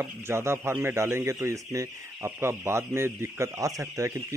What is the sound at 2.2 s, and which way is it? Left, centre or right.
A man's voice, right.